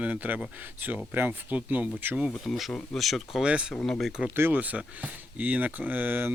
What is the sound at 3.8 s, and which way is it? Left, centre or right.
Speech, centre.